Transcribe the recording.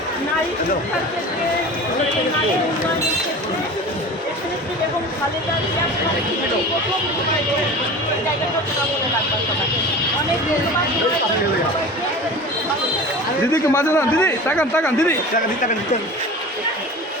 নারী শিক্ষার ক্ষেত্রে, নারী উন্নয়নের ক্ষেত্রে দেশনেত্রী বেগম খালেদা জিয়া সবথেকে প্রথম ভূমিকা গ্রহণ করেছে। এই জায়গাটা তোমরা মনে রাখবা সবাই। অনেক ধন্যবাদ সবাইকে। ভালো থেকো। দিদি, একটু মাঝে যান দিদি, তাকান তাকান দিদি। তাকান তাকান।